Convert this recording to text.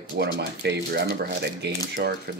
One of my favorite. I remember I had a GameShark for